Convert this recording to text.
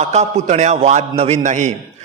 काका पुतण्या वाद नवीन नाही.